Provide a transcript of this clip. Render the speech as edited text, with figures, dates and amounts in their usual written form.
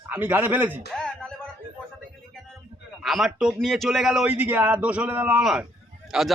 আমি ঘাড়ে ফেলেছি, আমার টোপ নিয়ে চলে গেল ওইদিকে, আর দোষ হলে গেল আমার।